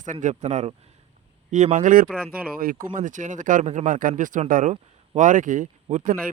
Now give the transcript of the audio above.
అని చెప్తున్నారు. ఈ మంగళగిరి ప్రాంతంలో ఎక్కువ మంది చేనేత కార్మికులు మనకు కనిపిస్తుంటారు. వారికి వృత్తి.